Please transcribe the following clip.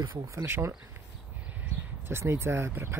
Beautiful finish on it. Just needs a bit of paint.